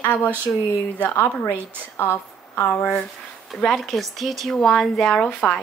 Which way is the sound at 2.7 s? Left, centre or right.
Left.